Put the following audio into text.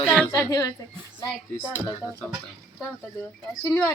चौथा दिवस आहे. नाही, चौथा. तिसरा का चौथा? चौथा दिवस आहे. शनिवार.